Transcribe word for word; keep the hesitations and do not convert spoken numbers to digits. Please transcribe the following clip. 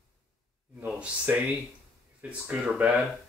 you know, say if it's good or bad.